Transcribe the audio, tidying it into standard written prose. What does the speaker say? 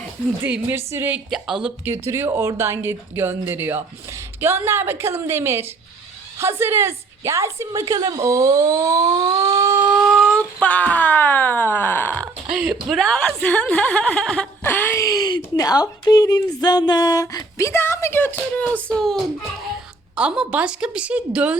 Demir sürekli alıp götürüyor, oradan gönderiyor. Gönder bakalım Demir. Hazırız. Gelsin bakalım. Hoppa! Bravo sana. Ne aferin sana. Bir daha mı götürüyorsun? Ama başka bir şey dön.